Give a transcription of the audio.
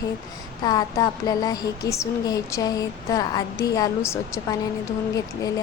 तर आता आपल्याला हे किसून घ्यायचे आहेत. तर आधी आलू स्वच्छ पाण्याने धुवून घेतलेले.